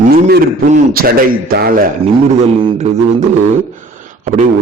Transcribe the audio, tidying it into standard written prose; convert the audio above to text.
நிமிர் புன் சடை தாழ, நிமிர்தல்ன்றது வந்து அப்படியே.